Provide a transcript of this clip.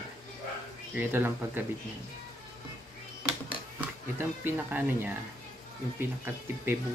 Ito lang pagkabit niya. Ito ang pinaka ano niya, yung pinaka-tipe.